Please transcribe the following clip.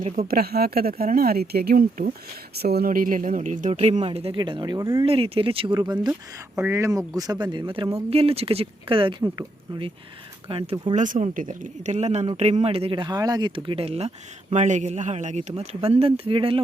ಅಂದರೆ ಗೊಬ್ಬರ ಹಾಕದ ಕಾರಣ ಆ ರೀತಿಯಾಗಿ ಉಂಟು. ಸೊ ನೋಡಿ, ಇಲ್ಲೆಲ್ಲ ನೋಡಿ, ಇದು ಟ್ರಿಮ್ ಮಾಡಿದ ಗಿಡ ನೋಡಿ, ಒಳ್ಳೆ ರೀತಿಯಲ್ಲಿ ಚಿಗುರು ಬಂದು ಒಳ್ಳೆ ಮೊಗ್ಗು ಸಹ ಬಂದಿದೆ. ಮಾತ್ರ ಮೊಗ್ಗೆಲ್ಲ ಚಿಕ್ಕ ಚಿಕ್ಕದಾಗಿ ಉಂಟು ನೋಡಿ, ಕಾಣ್ತದೆ. ಹುಳ ಸಹ ಉಂಟು ಇದರಲ್ಲಿ. ಇದೆಲ್ಲ ನಾನು ಟ್ರಿಮ್ ಮಾಡಿದ ಗಿಡ, ಹಾಳಾಗಿತ್ತು ಗಿಡ ಎಲ್ಲ, ಮಳೆಗೆಲ್ಲ ಹಾಳಾಗಿತ್ತು. ಮಾತ್ರ ಬಂದಂಥ ಗಿಡ ಎಲ್ಲ.